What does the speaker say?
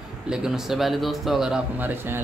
लेकिन उससे पहले दोस्तों, अगर आप हमारे चैनल